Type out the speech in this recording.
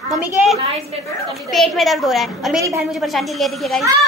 Mummy के पेट में दर्द हो रहा है और मेरी बहन मुझे परेशान कर रही है। देखिए गाइस।